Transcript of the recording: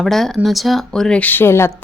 അവിടെ എന്ന് വെച്ചാൽ ഒരു രക്ഷയില്ല.